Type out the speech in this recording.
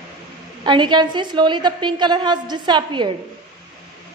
And you can see slowly the pink color has disappeared.